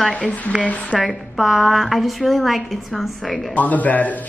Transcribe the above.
Is this soap bar. I just really like it, smells so good. On the bed.